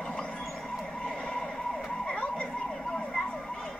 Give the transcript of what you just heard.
I hope this thing can go as fast as me.